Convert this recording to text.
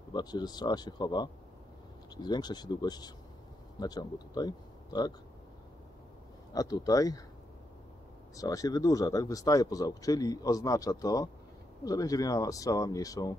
Zobaczcie, że strzała się chowa, czyli zwiększa się długość naciągu tutaj, tak? A tutaj strzała się wydłuża, tak? Wystaje poza łuk, czyli oznacza to, że będzie miała strzała mniejszą